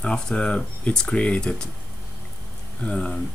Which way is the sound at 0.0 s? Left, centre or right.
Centre.